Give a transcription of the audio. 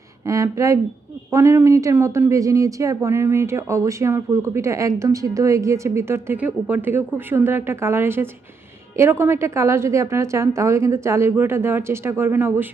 প্রায় 15 মিনিটের মতন ভেজে নিয়েছি। আর 15 মিনিটে অবশ্যই আমার ফুলকপিটা একদম সিদ্ধ হয়ে গিয়েছে, ভিতর থেকে উপর থেকেও খুব সুন্দর একটা কালার এসেছে। এরকম একটা কালার যদি আপনারা চান তাহলে কিন্তু চালের গুঁড়োটা দেওয়ার চেষ্টা করবেন অবশ্যই।